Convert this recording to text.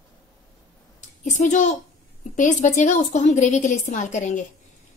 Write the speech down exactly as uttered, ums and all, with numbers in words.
इसमें जो पेस्ट बचेगा उसको हम ग्रेवी के लिए इस्तेमाल करेंगे।